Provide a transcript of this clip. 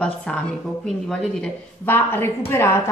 Balsamico, quindi voglio dire, va recuperata.